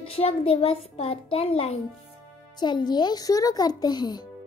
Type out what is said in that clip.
शिक्षक दिवस पर 10 लाइन्स। चलिए शुरू करते हैं।